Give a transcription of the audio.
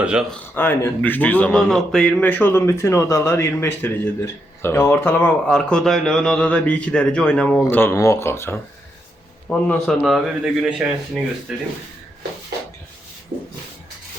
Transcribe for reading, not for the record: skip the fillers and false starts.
Olacak. Aynen. Bulunduğu Düştüğü zaman nokta 25 olun, bütün odalar 25 derecedir. Tamam. Ya ortalama arka odayla ön odada 1-2 derece oynama olur. Tabii muhakkak canım. Ondan sonra abi bir de güneş enerjisini göstereyim.